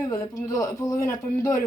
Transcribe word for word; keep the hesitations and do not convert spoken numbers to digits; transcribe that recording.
Помідор- Половина помідорів.